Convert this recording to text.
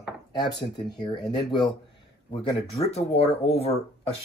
absinthe in here, and then we're going to drip the water over a